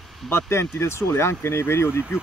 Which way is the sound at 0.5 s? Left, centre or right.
Left.